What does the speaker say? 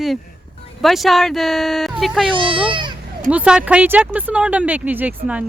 Başardı. Kay oğlum. Musa kayacak mısın, orada mı bekleyeceksin anne?